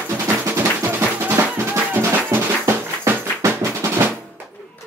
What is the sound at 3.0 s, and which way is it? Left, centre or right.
Music, right.